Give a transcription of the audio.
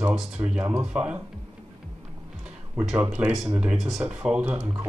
Results to a YAML file, which I'll place in the dataset folder and call.